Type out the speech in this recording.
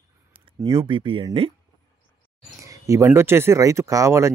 New BP అండి. ఈ బండి వచ్చేసి రైతు కావాలని.